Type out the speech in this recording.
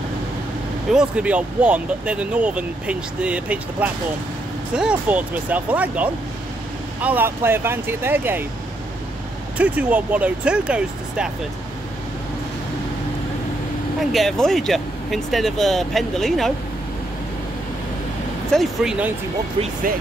It was going to be on 1, but then the Northern pinched the platform. So then I thought to myself, well, hang on, I'll outplay Avanti at their game. 221102 goes to Stafford. And get a Voyager instead of a Pendolino. It's only 391, 36.